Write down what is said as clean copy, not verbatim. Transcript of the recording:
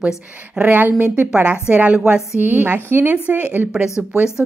Pues realmente para hacer algo así, imagínense el presupuesto.